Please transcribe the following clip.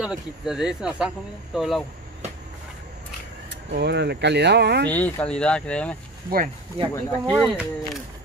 Desde ahí se la zanjo, mira, todo el agua. Órale, calidad, ¿ah? Sí, calidad, créeme. Bueno, ¿y aquí cómo Bueno, aquí vamos?